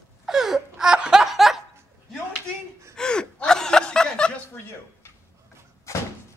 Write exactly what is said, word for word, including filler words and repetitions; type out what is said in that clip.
You know what, Dean? I'm gonna do this again just for you.